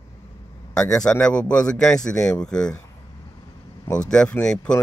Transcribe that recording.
I guess I never was a gangster then, because most definitely ain't pulling.